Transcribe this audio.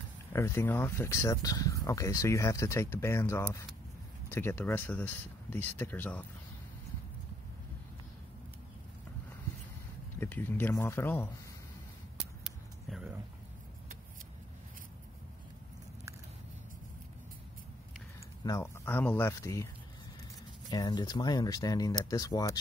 Everything off except, okay, so you have to take the bands off to get the rest of these stickers off. If you can get them off at all. There we go. Now, I'm a lefty, and it's my understanding that this watch